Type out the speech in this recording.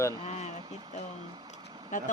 เราคิดตรงเรา